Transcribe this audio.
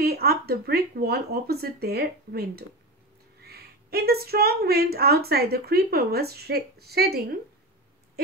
Up the brick wall opposite their window. In the strong wind outside, the creeper was shedding.